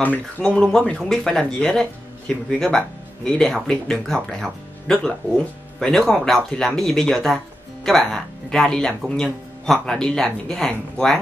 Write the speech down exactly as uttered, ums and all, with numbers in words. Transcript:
Mà mình mông lung quá, mình không biết phải làm gì hết ấy, thì mình khuyên các bạn nghỉ đại học đi, đừng có học đại học, rất là uổng. Vậy nếu không học đại học thì làm cái gì bây giờ ta? Các bạn ạ, à, ra đi làm công nhân hoặc là đi làm những cái hàng quán.